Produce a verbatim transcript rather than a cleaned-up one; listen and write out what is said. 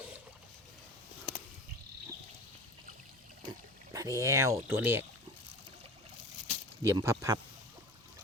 มาแล้วตัวแรก เหลี่ยมพับพับ